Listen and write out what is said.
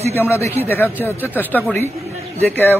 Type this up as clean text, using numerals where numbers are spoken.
Camera দেখি, দেখার চেষ্টা করি যে।